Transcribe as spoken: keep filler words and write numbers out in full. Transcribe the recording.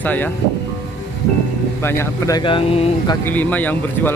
Saya banyak pedagang kaki lima yang berjualan.